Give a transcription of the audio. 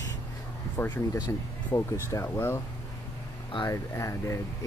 Unfortunately, doesn't focus that well. I've added